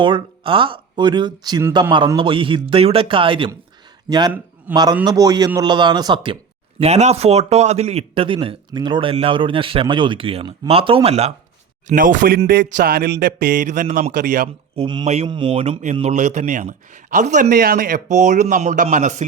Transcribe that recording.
അപ്പോൾ ആ ഒരു ചിന്ത മറന്നുപോയി. ഹിദ്ദയുടെ കാര്യം ഞാൻ മറന്നുപോയി എന്നുള്ളതാണ് സത്യം. ഞാൻ ആ ഫോട്ടോ അതിൽ ഇട്ടതിന് നിങ്ങളോട് എല്ലാവരോടും ഞാൻ ക്ഷമ ചോദിക്കുകയാണ്. മാത്രവുമല്ല, നൗഫലിൻ്റെ ചാനലിൻ്റെ പേര് തന്നെ നമുക്കറിയാം, ഉമ്മയും മോനും എന്നുള്ളത് തന്നെയാണ്. അത് തന്നെയാണ് എപ്പോഴും നമ്മളുടെ മനസ്സിൽ.